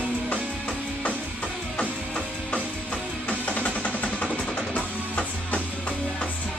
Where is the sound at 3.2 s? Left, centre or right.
Left.